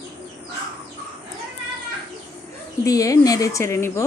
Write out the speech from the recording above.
দিয়ে নেড়ে চেড়ে নিব।